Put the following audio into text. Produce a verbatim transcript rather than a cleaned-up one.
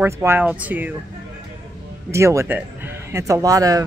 Worthwhile to deal with it. It's a lot of